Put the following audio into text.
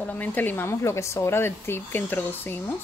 Solamente limamos lo que sobra del tip que introducimos.